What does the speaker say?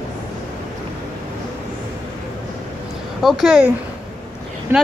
Okay. And